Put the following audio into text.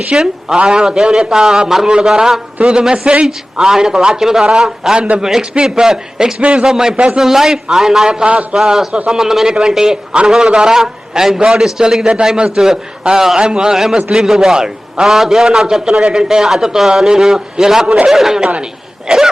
ఆయన దేవుని యొక్క మర్మముల ద్వారా, through the message, ఆయన యొక్క వాక్యము ద్వారా, and the experience of my personal life. ఆయన నా యొక్క స్వసంబంధమైనటువంటి అనుభవముల ద్వారా. And God is telling that I must leave the world. దేవుడు నాకు చెప్తున్నాడు ఏంటంటే అతి నేను ఈ లోకం ఉండాలని.